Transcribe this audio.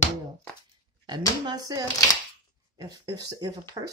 Well. And me, myself, if a person